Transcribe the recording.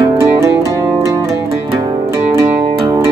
(no speech)